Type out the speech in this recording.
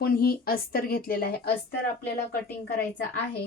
आपण ही अस्तर घेतलेला आहे. अस्तर आपल्याला कटिंग करायचं आहे.